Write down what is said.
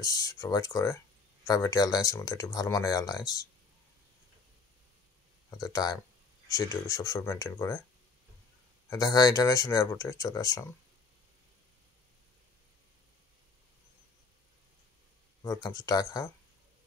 Provide করে। Private এয়ারলাইন্সের মধ্যে একটি ভালো মানের এয়ারলাইন্স, তাদের টাইম শিডিউল সবসময় মেনটেন করে। ঢাকা ইন্টারন্যাশনাল এয়ারপোর্টে চলে আসলাম। Welcome to Dhaka.